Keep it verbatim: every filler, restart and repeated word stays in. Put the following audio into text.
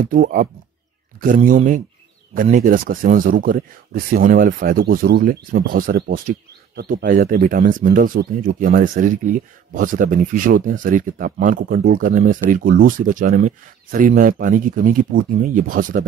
मित्रों, आप गर्मियों में गन्ने के रस का सेवन ज़रूर करें और इससे होने वाले फ़ायदों को ज़रूर लें। इसमें बहुत सारे पौष्टिक तत्व पाए जाते हैं, विटामिन, मिनरल्स होते हैं जो कि हमारे शरीर के लिए बहुत ज़्यादा बेनिफिशियल होते हैं। शरीर के तापमान को कंट्रोल करने में, शरीर को लू से बचाने में, शरीर में पानी की कमी की पूर्ति में ये बहुत ज़्यादा।